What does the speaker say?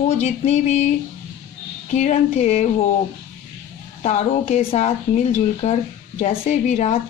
वो जितनी भी किरण थे वो तारों के साथ मिलजुल कर जैसे भी रात।